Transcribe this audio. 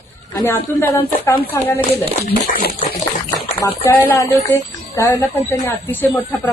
आणि अतुल दादांचं काम सांगायला गेलं, मागच्या वेळेला आले होते त्यावेळेला पण त्यांनी अतिशय मोठ्या